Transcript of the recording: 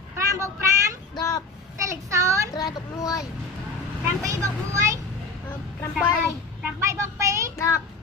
5បូក5 10 សេលេខ0 ត្រូវទុក1 7បូក1 8 8បូក2 10។